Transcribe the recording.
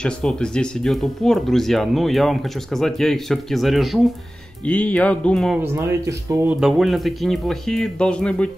Частоты здесь идет упор, друзья, но я вам хочу сказать, я их все-таки заряжу. И я думаю, знаете, что довольно-таки неплохие должны быть.